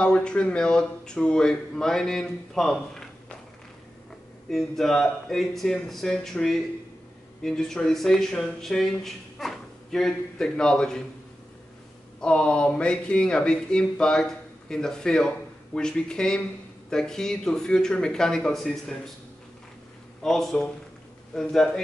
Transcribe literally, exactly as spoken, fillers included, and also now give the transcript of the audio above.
Treadmill to a mining pump. In the eighteenth century, industrialization changed gear technology, uh, making a big impact in the field, which became the key to future mechanical systems. Also, in the